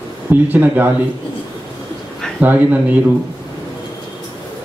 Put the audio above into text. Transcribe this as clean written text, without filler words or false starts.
పీల్చిన గాలి, తాగిన నీరు.